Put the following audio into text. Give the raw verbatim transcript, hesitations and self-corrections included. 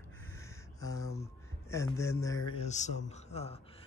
Um, and then there is some uh,